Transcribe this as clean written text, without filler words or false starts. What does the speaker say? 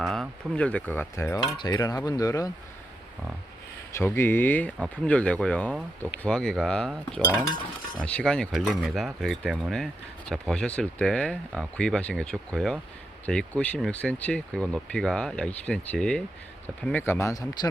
품절될 것 같아요. 자, 이런 화분들은 조기 품절되고요. 또 구하기가 좀 시간이 걸립니다. 그렇기 때문에 자, 보셨을 때 구입하시는 게 좋고요. 자, 입구 16cm 그리고 높이가 약 20cm. 자, 판매가 13,000원.